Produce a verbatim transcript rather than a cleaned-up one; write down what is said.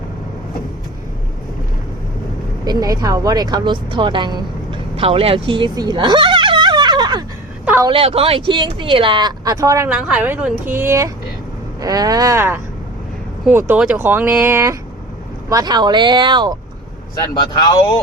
เป็นไหนเถาว่าได้ขับรถท่อดังเถาแล้วขี่จังสี่ละ เถาแล้วเขาให้ขี่จังสี่ละอ่ะท่อดังๆหายไว้รุ่นขี่ เออ หูโตเจ้าของแน่ ว่าเถาแล้ว สั้นบ่เท้า